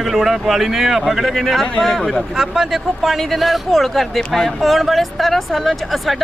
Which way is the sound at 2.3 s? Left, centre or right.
Centre.